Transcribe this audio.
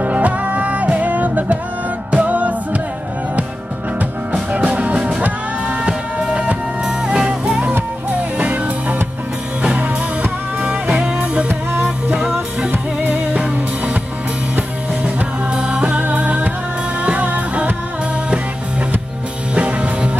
I am the backdoor slam. I am the backdoor slam.